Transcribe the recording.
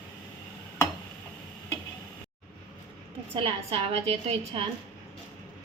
तर चला, असा आवाज येतोय छान.